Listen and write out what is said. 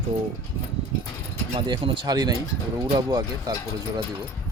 তো মাদি এখনও ছাড়ি নাই, ওরা উড়াবো আগে, তারপরে জোড়া দিব।